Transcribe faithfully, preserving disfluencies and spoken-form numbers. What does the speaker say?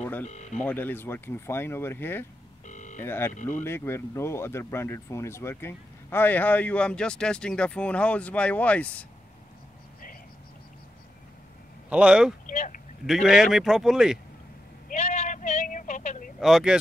Model, model is working fine over here at Blue Lake, where no other branded phone is working. Hi, how are you? I'm just testing the phone. How is my voice? Hello? Yeah. Do you hear me properly? Yeah, yeah, I'm hearing you properly. Okay.